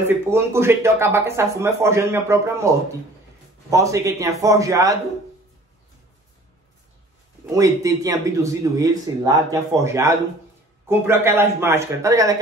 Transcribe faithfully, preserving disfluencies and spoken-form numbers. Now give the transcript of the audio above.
O único jeito de eu acabar com essa fome é forjando minha própria morte. Pode ser que ele tenha forjado. Um E T tinha abduzido ele, sei lá, tinha forjado. Comprou aquelas máscaras, tá ligado?